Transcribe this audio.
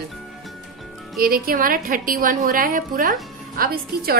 ये देखिए हमारा 31 हो रहा है पूरा। अब इसकी चौड़ाई।